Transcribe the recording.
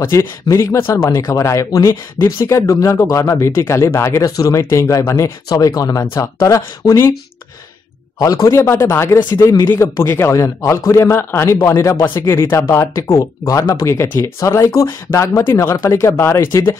पछि मिरिकमा छन् भन्ने खबर आयो। उनी दिप्सिका डुम्जनको घरमा भेटेकाले भागेर सुरुमै त्यहीँ गए भन्ने सबैको अनुमान छ। तर उनी हलखोरियाबाट भागेर सिधै मिरिक पुगेका होइनन्। हलखोरियामा आनी बनेर बसेकी रिता बाटको घरमा पुगेका थिए। सर्लाहीको बागमती नगरपालिका 12 स्थित।